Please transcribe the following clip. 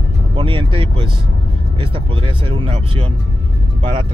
Poniente, y pues esta podría ser una opción para